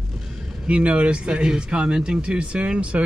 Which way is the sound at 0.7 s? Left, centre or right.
Right.